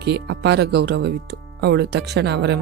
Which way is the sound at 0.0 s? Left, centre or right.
Right.